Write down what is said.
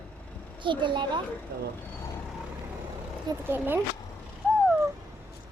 Kedilere. Tamam. Hadi gelin.